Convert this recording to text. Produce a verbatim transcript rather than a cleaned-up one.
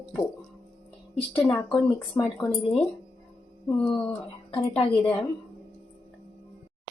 ಉಪ್ಪು ಇಷ್ಟನ್ನು ಹಾಕ್ಕೊಂಡು ಮಿಕ್ಸ್ ಮಾಡ್ಕೊಂಡಿದ್ದೀನಿ. ಕರೆಕ್ಟಾಗಿದೆ.